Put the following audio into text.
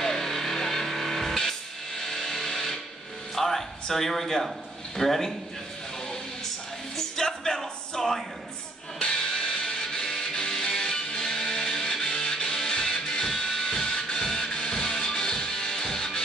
All right, so here we go. You ready? Death metal science. Death metal science!